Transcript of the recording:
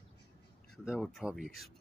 So that would probably explain.